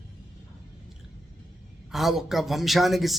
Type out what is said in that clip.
ఆ ఒక్క వంశానికి.